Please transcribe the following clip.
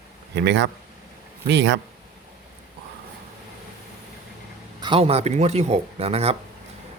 เห็นไหมครับ นี่ครับ เข้ามาเป็นงวดที่ 6 แล้วนะครับ